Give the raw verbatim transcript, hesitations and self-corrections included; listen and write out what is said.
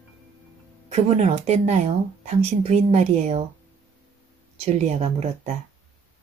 그분은 어땠나요? 당신 부인 말이에요. 줄리아가 물었다.